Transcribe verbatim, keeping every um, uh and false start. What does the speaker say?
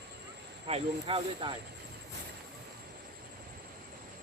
ถ่ายรวงข้าวด้วยตาย